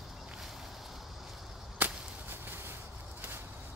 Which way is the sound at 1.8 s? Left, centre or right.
Right.